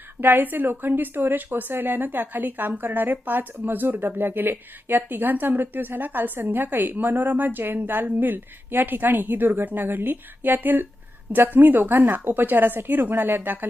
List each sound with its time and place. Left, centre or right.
0.2 s a woman's voice: right